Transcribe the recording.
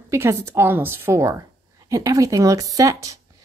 Because it's almost 4 and everything looks set.